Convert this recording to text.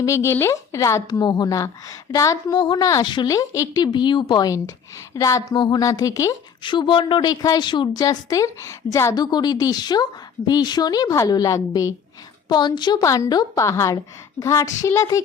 নেমে গেলে রাতমোহনা। রাতমোহনা আসলে একটি ভিউ পয়েন্ট। রাতমোহনা থেকে সুবর্ণরেখায় সূর্যাস্তের জাদুকরী দৃশ্য ভীষণই ভালো লাগবে। পঞ্চপাণ্ডব পাহাড়। ঘাটশিলা থেকে।